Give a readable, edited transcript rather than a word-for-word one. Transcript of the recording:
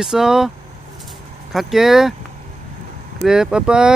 있어. 갈게. 그래, 빠빠이.